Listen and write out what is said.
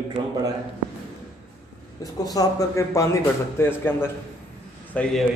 Drum पड़ा है, इसको साफ करके पानी भर सकते हैं इसके अंदर। सही है भाई।